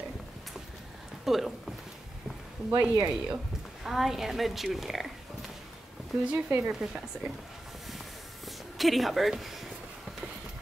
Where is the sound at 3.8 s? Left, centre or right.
Centre.